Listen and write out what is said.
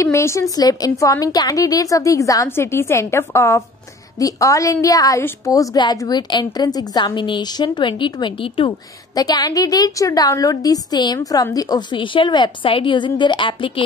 Intimation slip informing candidates of the exam city center of the All India Ayush Postgraduate Entrance Examination 2022. The candidate should download the same from the official website using their application.